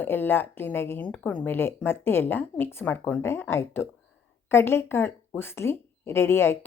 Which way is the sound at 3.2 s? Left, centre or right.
Left.